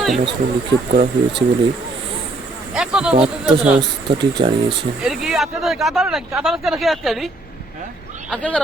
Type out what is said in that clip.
ক্ষেপণাস্ত্র নিক্ষেপ করা হয়েছে বলে বার্তা সংস্থাটি জানিয়েছে। এটা কি আজকে কাতার নাকি? কাতার আজকে নাকি আজকে? আজকে।